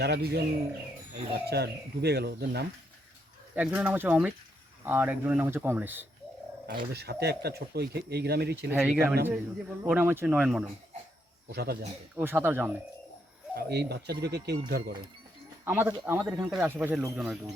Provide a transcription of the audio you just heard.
যারা দুজন এই বাচ্চা ডুবে গেল ওদের নাম? একজনের নাম হচ্ছে অমিত আর একজনের নাম হচ্ছে কমলেশ। আর ওদের সাথে একটা ছোট্ট এই গ্রামেরই ছেলে ছিল, তার হ্যাঁ, এই গ্রামের নাম? ছেলে। ওর নাম হচ্ছে নয়ন মণ্ডল। ও সাঁতার জানতো? ও সাঁতার জানে। আর এই বাচ্চা দুটোকে কে উদ্ধার করে? আমাদের এখানকার আশেপাশের লোকজন আর কি।